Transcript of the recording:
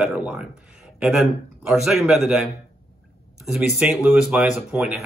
Better line. And then our second bet of the day is going to be St. Louis minus a 1.5.